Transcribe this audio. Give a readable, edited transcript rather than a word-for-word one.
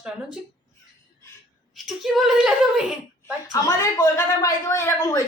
আমি বলছি, এটা কি বলে দিলে তুমি? But ঠিক আমাদের কলকাতার বাড়িতেও এরকম হয়েছে।